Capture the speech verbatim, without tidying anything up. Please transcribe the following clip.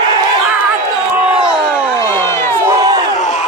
あーっと。